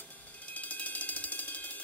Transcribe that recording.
(no speech)